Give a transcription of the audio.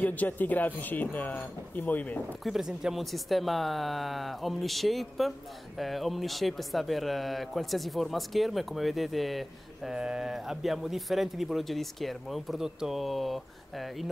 Gli oggetti grafici in movimento. Qui presentiamo un sistema OmniShape. OmniShape sta per qualsiasi forma schermo e come vedete abbiamo differenti tipologie di schermo. È un prodotto